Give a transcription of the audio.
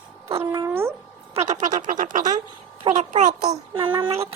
तर मग मी पटापटा पटापटा पुढं पळते. मग मला.